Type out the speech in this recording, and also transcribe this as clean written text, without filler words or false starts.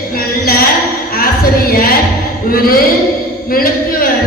நல்ல ஆசிரியர் ஒரு மெழுகுவர்த்தி.